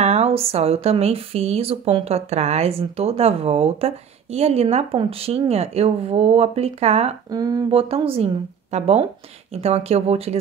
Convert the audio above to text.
Alça, ó, eu também fiz o ponto atrás em toda a volta e ali na pontinha eu vou aplicar um botãozinho, tá bom? Então, aqui eu vou utilizar